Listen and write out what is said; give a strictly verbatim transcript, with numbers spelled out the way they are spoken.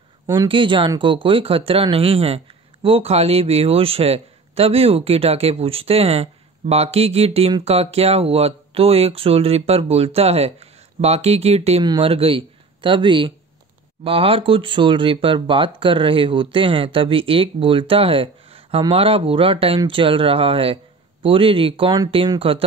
उनकी जान को कोई खतरा नहीं है, वो खाली बेहोश है। तभी उकीटाके पूछते हैं, बाकी की टीम का क्या हुआ? तो एक सोल रिपर बोलता है, बाकी की टीम मर गई। तभी बाहर कुछ सोल रिपर बात कर रहे होते हैं। तभी एक बोलता है, हमारा बुरा टाइम चल रहा है, पूरी रिकॉन टीम खत्म।